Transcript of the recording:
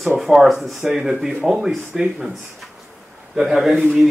So far as to say that the only statements that have any meaning.